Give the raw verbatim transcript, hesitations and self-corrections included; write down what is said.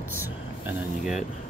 And then you get